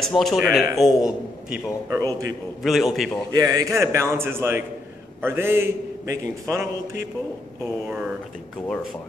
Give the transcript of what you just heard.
Small children and old people. Or old people. Really old people. Yeah, it kind of balances like, are they making fun of old people or are they glorifying?